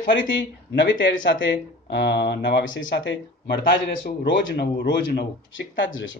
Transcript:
ફરીથી નવી તૈયારી સાથે, નવા વિષય સાથે મળતા જ રહેશું. રોજ નવું, રોજ નવું શીખતા જ રહેશું.